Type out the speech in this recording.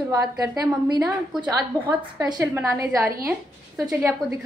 शुरुआत करते हैं। मम्मी ना कुछ आज बहुत स्पेशल बनाने जा रही हैं, तो चलिए आपको दिखा।